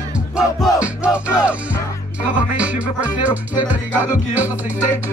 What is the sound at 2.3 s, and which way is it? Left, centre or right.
Music, centre.